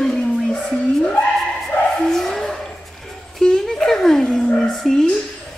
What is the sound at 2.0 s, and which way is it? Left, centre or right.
Bow-wow, centre.